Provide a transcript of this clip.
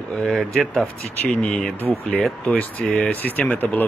Где-то в течение 2 лет, то есть система эта была.